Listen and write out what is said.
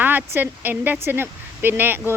ആ അച്ഛൻ എന്റെ അച്ഛനും പിന്നെ.